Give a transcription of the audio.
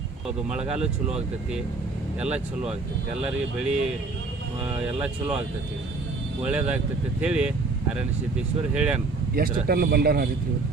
ಅದು ಮಳೆಗಾಲ ಚಲೋ ಆಗ್ತೈತಿ, ಎಲ್ಲ ಚಲೋ ಆಗ್ತೈತಿ, ಎಲ್ಲರಿಗೆ ಬೆಳೆ ಎಲ್ಲ ಚಲೋ ಆಗ್ತೈತಿ, ಒಳ್ಳೇದಾಗ್ತೈತಿ ಅಂತೇಳಿ ಅರಣ್ಯ ಸಿದ್ದೇಶ್ವರ ಹೇಳ್ಯಾನ. ಎಷ್ಟು ಟನ್ ಭಂಡಾರ ಹರಿತ್ರಿ ಇವತ್ತು?